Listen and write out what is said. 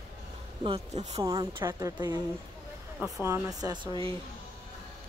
Look, a farm tractor thing, a farm accessory.